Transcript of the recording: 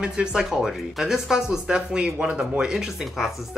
Cognitive psychology. Now this class was definitely one of the more interesting classes.